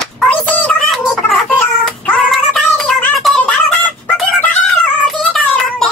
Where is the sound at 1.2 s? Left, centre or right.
Centre.